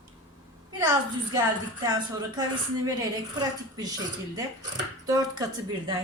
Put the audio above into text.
Biraz düz geldikten sonra kavisini vererek pratik bir şekilde 4 katı birden.